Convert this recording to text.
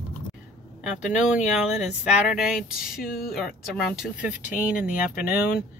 Afternoon, y'all. It is Saturday, it's around 2:15 in the afternoon.